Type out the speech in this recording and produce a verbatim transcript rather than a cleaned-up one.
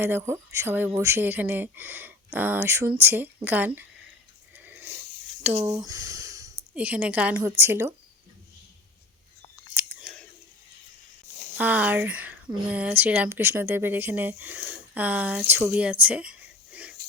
দেখো সবাই বসে এখানে শুনছে গান। তো এখানে গান হচ্ছিল। আর শ্রীরামকৃষ্ণদেবের এখানে ছবি আছে।